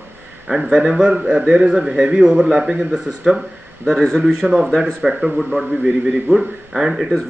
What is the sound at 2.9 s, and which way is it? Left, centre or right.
Speech, centre.